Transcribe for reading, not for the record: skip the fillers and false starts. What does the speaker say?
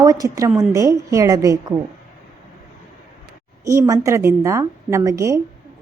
ಭಾವಚಿತ್ರ ಮುಂದೆ ಹೇಳಬೇಕು. ಈ ಮಂತ್ರದಿಂದ ನಮಗೆ.